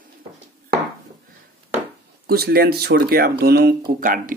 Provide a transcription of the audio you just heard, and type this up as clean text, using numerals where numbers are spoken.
कुछ लेंथ छोड़ के आप दोनों को काट दीजिए।